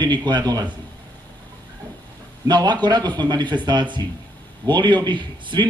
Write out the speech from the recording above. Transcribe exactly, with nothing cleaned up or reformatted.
Koja dolazi. Na ovako radosnoj manifestaciji volio bih svima